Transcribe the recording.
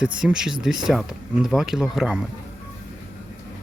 7,60, 2 кілограми.